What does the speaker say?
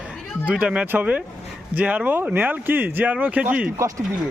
দুইটা ম্যাচ হবে, যে হারবো নেহাল কি, যে হারবো খে কি কষ্ট দিবে।